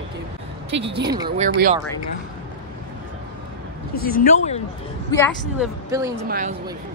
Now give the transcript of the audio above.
Dude, take a gander at where we are right now. This is nowhere. We actually live billions of miles away from.